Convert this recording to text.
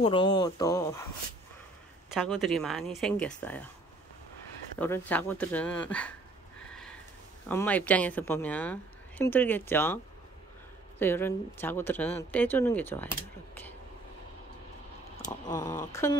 으로 또 자구들이 많이 생겼어요. 이런 자구들은 엄마 입장에서 보면 힘들겠죠. 그래서 이런 자구들은 떼주는 게 좋아요. 이렇게 큰.